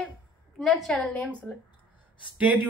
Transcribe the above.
என்ன channel name சொல்லு. State.